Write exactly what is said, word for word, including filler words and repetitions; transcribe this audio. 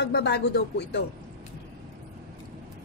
Pagbabago daw po ito.